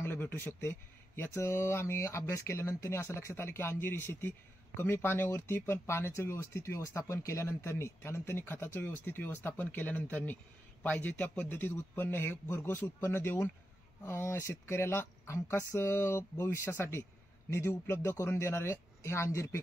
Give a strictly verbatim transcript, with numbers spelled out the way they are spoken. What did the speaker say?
चांगलं भेटू शकते. याचं आम्ही अभ्यास केल्यानंतर असं लक्षात आलं की अंजीर ही शेती कमी पाण्यावरती पण पाण्याचं व्यवस्थित व्यवस्थापन केल्यानंतरनी, त्यानंतरनी खताचं व्यवस्थित व्यवस्थापन केल्यानंतरनी पाहिजे त्या पद्धतीत उत्पन्न हे भरघोस उत्पन्न देऊन शेतकऱ्याला हमखास भविष्यासाठी निधी उपलब्ध करून देणारे हे अंजीर पीक.